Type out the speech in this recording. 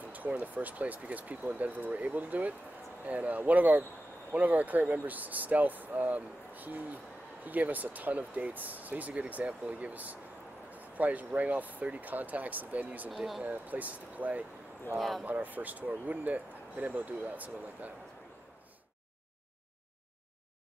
Tour in the first place because people in Denver were able to do it. And one of our current members, Stealth, he gave us a ton of dates. So he's a good example. He gave us probably rang off 30 contacts and venues and places to play on our first tour. We wouldn't have been able to do it without someone like that.